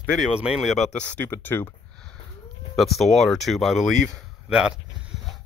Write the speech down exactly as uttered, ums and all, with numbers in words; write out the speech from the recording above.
Video is mainly about this stupid tube. That's the water tube, I believe, that